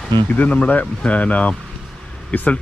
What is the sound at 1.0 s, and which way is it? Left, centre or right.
Speech, left.